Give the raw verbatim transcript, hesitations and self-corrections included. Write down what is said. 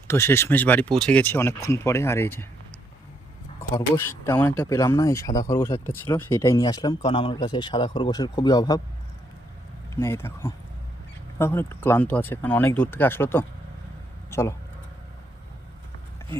তো শেষমেশ বাড়ি পৌঁছে গেছি অনেকক্ষণ পরে। আর এই যে খরগোশ তেমন একটা পেলাম না, এই সাদা খরগোশ একটা ছিল সেটাই নিয়ে আসলাম, কারণ আমার কাছে সাদা খরগোশের খুবই অভাব। এই দেখো এখন একটু ক্লান্ত আছে, কারণ অনেক দূর থেকে আসলো তো। চলো।